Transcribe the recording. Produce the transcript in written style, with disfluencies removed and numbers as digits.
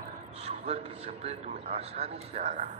Sugar की चपेट में आसानी से आ रहा।